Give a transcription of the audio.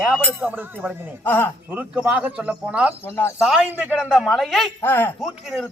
தேவருக்கு அமிர்தத்தை வழங்கினேன். சுருக்கமாக சொல்ல போனால் சாய்ந்து கிடந்த மலையை தூக்கி.